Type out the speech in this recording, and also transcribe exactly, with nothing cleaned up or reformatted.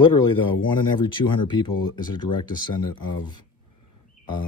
Literally, though, one in every two hundred people is a direct descendant of uh,